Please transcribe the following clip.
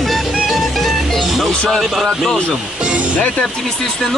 Мы еще продолжим. На этой оптимистичной